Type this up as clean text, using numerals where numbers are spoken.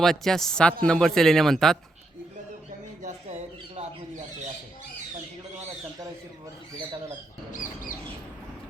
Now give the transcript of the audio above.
औरंगाबादच्या 7 नंबरच्या लेण्या म्हणतात. इकडं जो कमी जास्त आहे, तर तिकडं आतमध्ये जास्त आहे असं आहे. पण तिकडं तुम्हाला संत्रा वरती खेड्यात आलं लागतं.